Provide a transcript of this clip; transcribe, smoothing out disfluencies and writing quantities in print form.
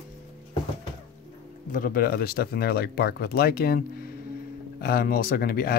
A little bit of other stuff in there like bark with lichen. I'm also going to be adding